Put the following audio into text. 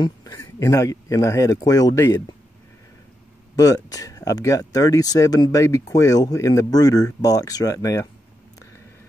And I had a quail dead. But I've got 37 baby quail in the brooder box right now.